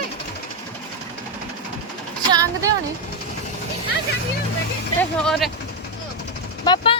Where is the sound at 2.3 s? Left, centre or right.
Centre.